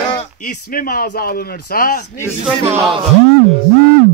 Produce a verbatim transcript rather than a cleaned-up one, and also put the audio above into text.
İsmim ağza alınırsa, İsmim ağza.